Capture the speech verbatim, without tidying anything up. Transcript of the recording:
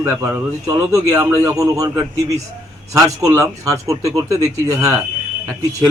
ব্যাপার। বলছি চলো তো গিয়ে আমরা যখন ওখানকার টিভি সার্চ করলাম, সার্চ করতে করতে দেখছি যে হ্যাঁ, একটি ছেলে।